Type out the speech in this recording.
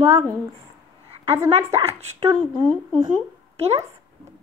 Morgens. Also meinst du 8 Stunden? Mhm. Geht das?